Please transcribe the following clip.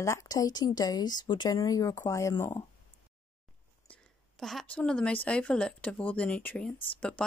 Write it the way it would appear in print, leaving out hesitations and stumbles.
Lactating does will generally require more. Perhaps one of the most overlooked of all the nutrients, but by